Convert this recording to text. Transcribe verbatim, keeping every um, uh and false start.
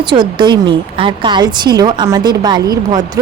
চোদ্দোই মে, আর কাল ছিল আমাদের বালির ভদ্র।